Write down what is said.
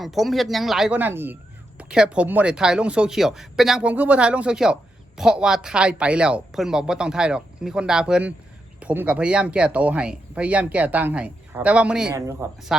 ผมเฮ็ดหยังหลายกว่านั้นอีก แค่ผมบ่ได้ถ่ายลงโซเชียล เป็นหยังผมคือบ่ถ่ายลงโซเชียล เพราะว่าถ่ายไปแล้ว เพิ่นบอกบ่ต้องถ่ายดอก มีคนด่าเพิ่น ผมก็พยายามแก้โตให้ พยายามแก้ต่างให้ ครับ แต่ว่ามื้อนี้ แม่นอยู่ครับ ส